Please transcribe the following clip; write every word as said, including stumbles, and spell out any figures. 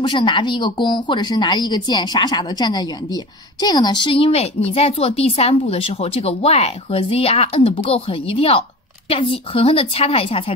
不是拿着一个弓，或者是拿着一个剑，傻傻的站在原地？这个呢，是因为你在做第三步的时候，这个 Y 和 Z R 摁的不够狠，一定要吧唧狠狠的掐它一下才。